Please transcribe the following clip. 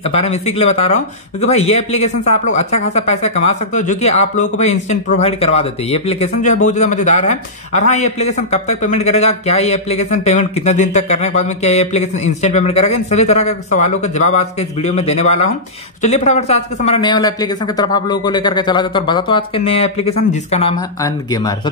बारे में इसी के लिए बता रहा हूँ क्योंकि भाई ये एप्लीकेशन से आप लोग अच्छा खासा पैसा कमा सकते हो, जो कि आप लोगों को भाई इंस्टेंट प्रोवाइड करवा देते हैं। ये एप्लीकेशन जो है बहुत ज्यादा मजेदार है। और हाँ, ये एप्लीकेशन कब तक पेमेंट करेगा, क्या ये एप्लीकेशन पेमेंट कितने दिन तक करने के बाद में क्या ये application instant payment करेगा, इन सभी तरह के सवालों का जवाब आज के इस वीडियो में देने वाला हूँ। तो चलिए फटाफट से आज के हमारा नया वाला एप्लीकेशन की तरफ आप लोगों को लेकर के चला जाता हूँ और बताता हूँ आज के नए एप्लीकेशन जिसका नाम है अनगेमर। तो